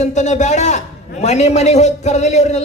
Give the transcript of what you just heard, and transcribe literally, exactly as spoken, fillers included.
ಚಿಂತನೆ ಬೇಡ. ಮನೆ ಮನೆಗೆ ಹೋಗಿ ಕರೆದಿಲ್ಲ ಇವ್ರನ್ನೆಲ್ಲ.